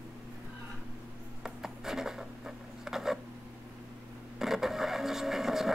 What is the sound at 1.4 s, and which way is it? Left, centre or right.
Writing, centre.